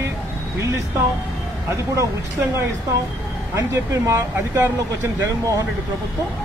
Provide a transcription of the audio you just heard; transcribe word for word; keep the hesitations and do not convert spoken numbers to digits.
ఇల్లు ఇస్తాం, అది కూడా ఉచితంగా ఇస్తాం అని చెప్పి మా అధికారంలోకి వచ్చిన జగన్మోహన్ రెడ్డి ప్రభుత్వం.